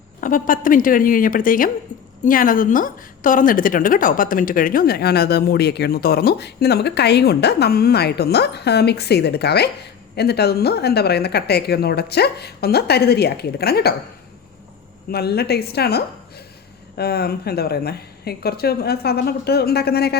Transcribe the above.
അപ്പോൾ 10 മിനിറ്റ് കഴിഞ്ഞ് കഴിഞ്ഞപ്പോഴത്തേക്കും ഞാനതൊന്ന് തുറന്നെടുത്തിട്ടുണ്ട് കേട്ടോ. 10 മിനിറ്റ് കഴിഞ്ഞു, ഞാനത് മൂടിയൊക്കെ ഒന്ന് തുറന്നു. ഇനി നമുക്ക് കൈ കൊണ്ട് നന്നായിട്ടൊന്ന് മിക്സ് ചെയ്തെടുക്കാവേ. എന്നിട്ടതൊന്ന് എന്താ പറയുന്ന കട്ടയൊക്കെ ഒന്ന് ഉടച്ച് ഒന്ന് തരിതരിയാക്കി എടുക്കണം കേട്ടോ. നല്ല ടേസ്റ്റാണ്. എന്താ പറയുന്നത്, കുറച്ച് സാധാരണ പുട്ട് ഉണ്ടാക്കുന്നതിനേക്കാൾ.